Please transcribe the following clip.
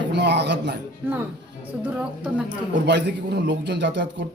কোনো আঘাত নাই? না, শুধু রক্ত নাকি। ওর বাড়িতে কি কোনো লোকজন যাতায়াত করতো?